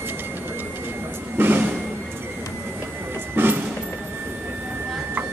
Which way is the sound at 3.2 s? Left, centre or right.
Right.